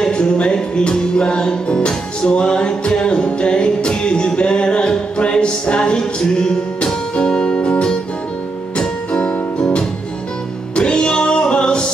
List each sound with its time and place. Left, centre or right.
0.0 s music: left